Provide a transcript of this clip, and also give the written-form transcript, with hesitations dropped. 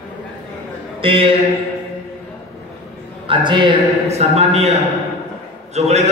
ते आजचे सन्माननीय जोगळेकर.